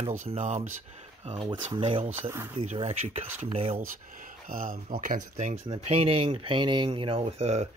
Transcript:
Handles and knobs with some nails. These are actually custom nails, all kinds of things. And then painting, you know, with a